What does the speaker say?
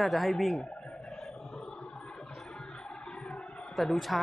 น่าจะให้วิ่ง แต่ดูช้า